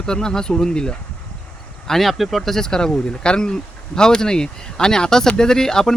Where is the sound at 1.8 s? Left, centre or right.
Centre.